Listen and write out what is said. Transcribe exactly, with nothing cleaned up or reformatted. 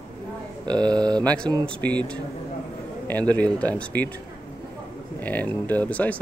uh, maximum speed and the real-time speed. And, uh, besides